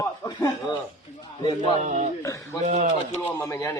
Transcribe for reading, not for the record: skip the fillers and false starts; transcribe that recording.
န့ၣ် ကွၢ်ဆိလီၤမၤမဲာ်ညါန့